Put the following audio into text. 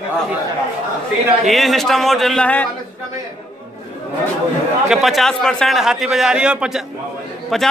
ये सिस्टम और चल रहा है कि 50% हाथी बाजारी और 50।